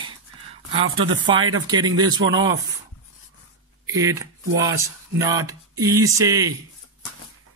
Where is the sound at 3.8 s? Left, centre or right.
Centre.